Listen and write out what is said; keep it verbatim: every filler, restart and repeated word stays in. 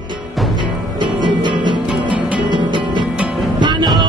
I know.